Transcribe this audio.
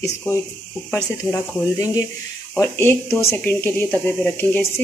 इसको ऊपर से थोड़ा खोल देंगे और 1-2 सेकंड के लिए तवे पे रखेंगे। इससे।